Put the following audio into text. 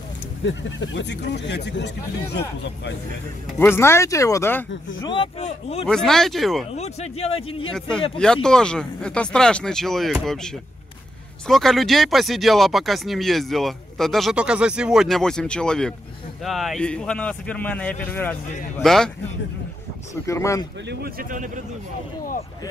Оці кружки, а ці кружки тобі в жопу запхать, блядь. Вы знаете его, да? В жопу лучше. Вы знаете его? Лучше делать инъекции. Я тоже. Это страшный человек вообще. Сколько людей посидело, пока с ним ездила? Да даже только за сегодня 8 человек. Да, испуганного Супермена я первый раз в жизни бачу. Да? Супермен. Голливуд ще цього не придумав.